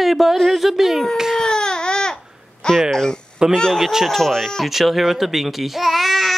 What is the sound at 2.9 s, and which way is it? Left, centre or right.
Speech, centre.